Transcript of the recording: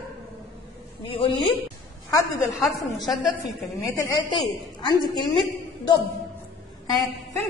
بيقول لي حدد الحرف المشدد في الكلمات الآتية. عندي كلمة دب، ها فين؟